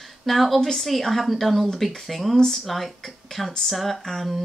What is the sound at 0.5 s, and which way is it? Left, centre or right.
Speech, centre.